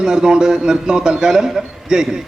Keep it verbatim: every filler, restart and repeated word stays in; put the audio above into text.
നേർന്നുകൊണ്ട് നിർത്തുന്നു തൽക്കാലം. ജയ് ഹിന്ദ്.